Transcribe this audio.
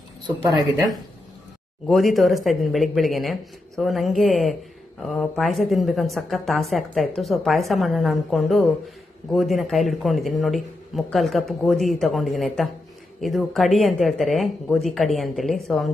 Super ಆಗಿದೆ. ಗೋಧಿ ತೋರಿಸ್ತಾ ಇದ್ದೀನಿ ಬೆಳಿಗ್ಗೆ ಬೆಳಿಗ್ಗೆನೆ. ಸೊ ನನಗೆ ಪಾಯಸ ತಿನ್ಬೇಕಂತ ಸಖತ್ ಆಸೆ ಆಗ್ತಾ ಇತ್ತು. ಸೊ ಪಾಯಸ ಮಾಡೋಣ ಅಂದ್ಕೊಂಡು ಗೋಧಿನ ಕೈಲಿ ಹಿಡ್ಕೊಂಡಿದ್ದೀನಿ ನೋಡಿ. 3/4 ಕಪ್ ಗೋಧಿ ತಗೊಂಡಿದ್ದೀನಿ ಆಯ್ತಾ. ಇದು ಕಡಿ ಅಂತ ಹೇಳ್ತಾರೆ, ಗೋಧಿ ಕಡಿ ಅಂತೇಳಿ. ಸೊ.